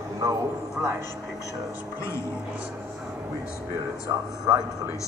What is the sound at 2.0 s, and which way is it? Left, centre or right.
Speech, left.